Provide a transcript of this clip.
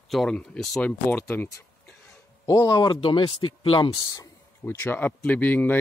Buckthorn is so important. All our domestic plums, which are aptly being